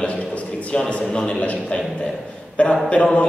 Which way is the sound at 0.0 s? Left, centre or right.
Left.